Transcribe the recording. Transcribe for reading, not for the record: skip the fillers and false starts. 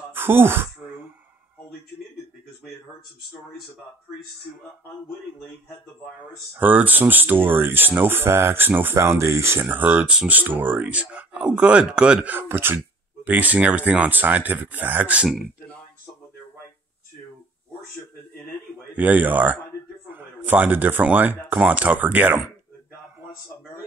Whew. Through Holy Communion, because we had heard some stories about priests who unwittingly had the virus. Heard some stories. No facts, no foundation. Heard some stories. Oh, good, good. But you're basing everything on scientific facts and... Denying someone their right to worship in any way. Yeah, you are. Find a different way to Find a different way? Come on, Tucker, get 'em. God bless America.